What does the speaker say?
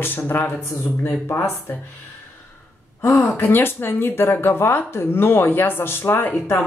Больше нравятся зубные пасты. Конечно, они дороговаты, но я зашла, и там